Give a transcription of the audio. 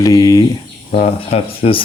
বা সাকসেস।